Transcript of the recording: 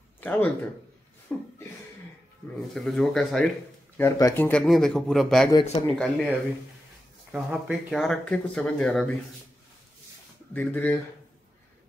क्या बोलते हो? नहीं चलो जो का साइड यार, पैकिंग करनी है। देखो पूरा बैग वैग सब निकाल लिया है अभी, कहाँ पे क्या रखे कुछ समझ नहीं आ रहा अभी। धीरे धीरे।